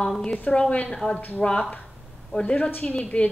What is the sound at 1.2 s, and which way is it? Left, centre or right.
Speech, left.